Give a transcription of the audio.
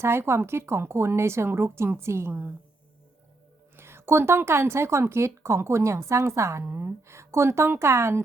ช้ความคิดของคุณในเชิงรุกจริงๆ คุณต้องการใช้ความคิดของคุณอย่างสร้างสรรค์ คุณต้องการ